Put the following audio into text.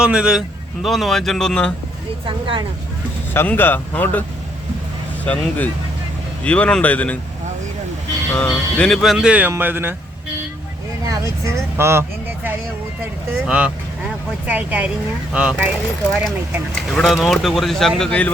ഇത് എന്തോന്ന് വാങ്ങിച്ചോണ്ട്? ഈ ശംഖാണ്. ശംഖ? അങ്ങോട്ട് ശംഖ്. ജീവനുണ്ടോ ഇതിന്? ഉயிருണ്ട്. ആ, ഇതിനിപ്പോ എന്ത് ചെയ്യും അമ്മ ഇതിനെ? ഇതിനെ അവിച്ച് ഇതിന്റെ ചളിയെ ഊത്തെടുത്ത് കൊച്ചായിട്ട് അരിഞ്ഞ് കഴുകി തോരൻ വയ്ക്കണം. ഇവിടെ നോട്ട് കുറച്ച് ശംഖ് കയ്യിൽ.